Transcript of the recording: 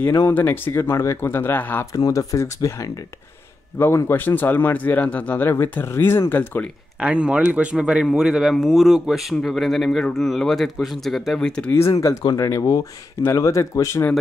ಏನೋ ಒಂದನ್ನು ಎಕ್ಸಿಕ್ಯೂಟ್ ಮಾಡಬೇಕು ಅಂತಂದರೆ I have to know the physics behind it. ಇವಾಗ ಒಂದು ಕ್ವಶನ್ ಸಾಲ್ವ್ ಮಾಡ್ತಿದ್ದೀರಾ ಅಂತಂದರೆ with reason ಕಲ್ತ್ಕೊಳ್ಳಿ. And model question paper ಏನು ಮೂರಿದ್ದಾವೆ, ಮೂರು ಕ್ವಶನ್ ಪೇಪರಿಂದ ನಿಮಗೆ ಟೋಟಲ್ 45 ಕ್ವಶನ್ ಸಿಗುತ್ತೆ. ವಿತ್ ರೀಸನ್ ಕಲ್ತ್ಕೊಂಡ್ರೆ ನೀವು ಈ 45 ಕ್ವಶನಿಂದ.